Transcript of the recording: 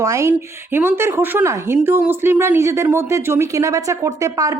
আইন। হিমন্তের ঘোষণা, হিন্দু ও মুসলিমরা নিজেদের মধ্যে জমি কেনাবেচা করতে পারবে।